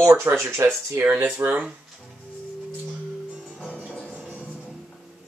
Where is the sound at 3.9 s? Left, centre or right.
Left.